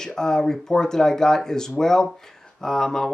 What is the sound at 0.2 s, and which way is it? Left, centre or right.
Speech, centre.